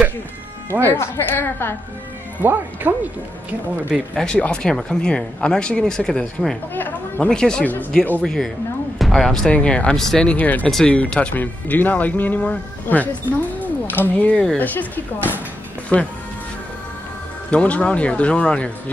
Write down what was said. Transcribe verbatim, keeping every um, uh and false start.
What? Air, air, air five. What? Come, get over, babe. Actually, off camera. Come here. I'm actually getting sick of this. Come here. Okay, I don't want to. Let me kiss you. Just... Get over here. No. All right, I'm staying here. I'm standing here until you touch me. Do you not like me anymore? Come here. Just, no. Come here. Let's just keep going. Come here. No one's around here. There's no one around here. You